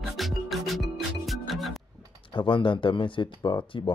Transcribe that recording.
Avant d'entamer cette partie, bon,